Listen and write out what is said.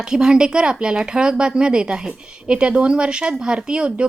राखी भांडेकर आपल्याला ठळक बातम्या देत आहे. येत्या 2 वर्षात भारतीय उद्योग.